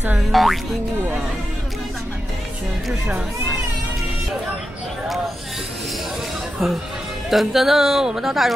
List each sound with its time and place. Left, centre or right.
0.3 s music: centre
6.6 s music: centre